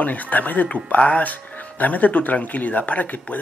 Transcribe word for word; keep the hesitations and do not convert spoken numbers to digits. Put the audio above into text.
Dame de tu paz, dame de tu tranquilidad para que pueda